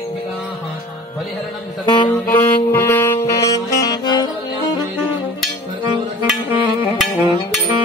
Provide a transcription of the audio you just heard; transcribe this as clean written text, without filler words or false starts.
ಬಲಿಹರಣಂ.